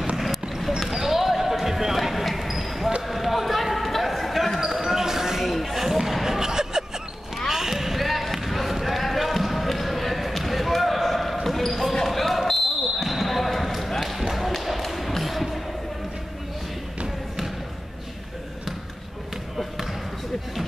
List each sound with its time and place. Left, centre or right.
0.2 s clip-clop: centre
0.9 s basketball bounce: centre
3.1 s a sound: centre
4.9 s basketball bounce: centre
5.6 s a sound: centre
6.2 s music: centre
7.4 s basketball bounce: centre